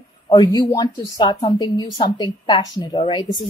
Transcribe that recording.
Or you want to start something new, something passionate, all right? This is